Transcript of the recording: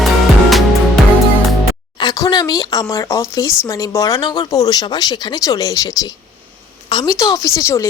এখন আমি আমার অফিস মানে বরানগর পৌরসভা, সেখানে চলে এসেছি। আমি তো অফিসে চলে।